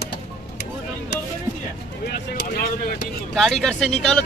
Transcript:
गाड़ी घर से निकालो।